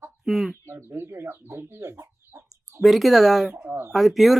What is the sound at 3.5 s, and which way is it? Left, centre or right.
Speech, right.